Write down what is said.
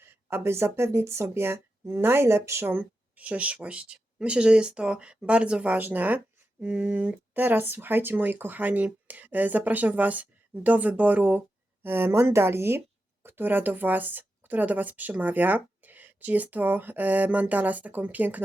aby zapewnić sobie najlepszą przyszłość. Myślę, że jest to bardzo ważne. Teraz słuchajcie, moi kochani, zapraszam Was do wyboru mandali, która do Was przemawia. Czy jest to mandala z taką piękną